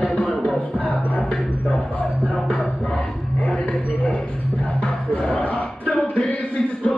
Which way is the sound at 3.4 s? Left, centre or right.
Left.